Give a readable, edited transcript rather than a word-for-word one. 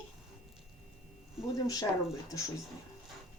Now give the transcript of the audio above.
Будемо ще робити щось з ним.